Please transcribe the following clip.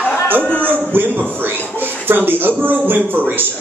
Oprah Winfrey from the Oprah Winfrey Show.